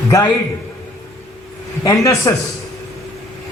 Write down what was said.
Guide, NSS.